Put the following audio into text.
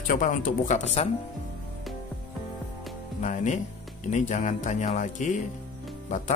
Coba untuk buka pesan. Nah, ini jangan tanya lagi, batal.